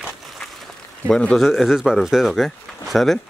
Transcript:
Bueno, entonces ese es para usted, ¿ok? ¿Sale?